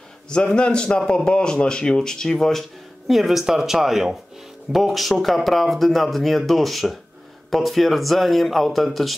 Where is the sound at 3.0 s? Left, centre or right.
Centre.